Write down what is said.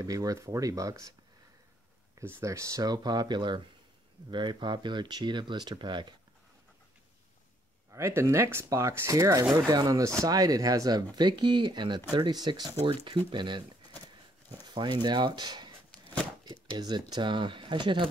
It'd be worth 40 bucks because they're so popular. Very popular Cheetah blister pack. All right, the next box here, I wrote down on the side, it has a Vicky and a 36 Ford Coupe in it. We'll find out, is it, I should have